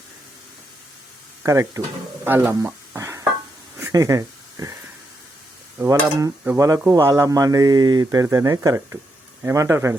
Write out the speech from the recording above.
Correct. వాళ్ళమ్మ ఎవలకు వాళ్ళమ్మ అని పెడితేనే కరెక్ట్. ఏమంటారు ఫ్రెండ్స్?